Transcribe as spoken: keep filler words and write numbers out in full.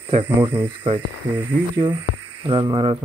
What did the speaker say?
Так, можно искать видео на разных.